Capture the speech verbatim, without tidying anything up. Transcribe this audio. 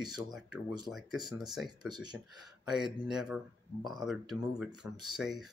Selector was like this in the safe position. I had never bothered to move it from safe.